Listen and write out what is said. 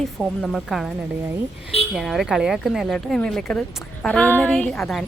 Form നമ്മൾ കാണാനിടയായി. ഞാൻ അവരെ കളിയാക്കുന്നതല്ല കേട്ടോ, I mean like അത് പറയുന്ന രീതി അതാണ്.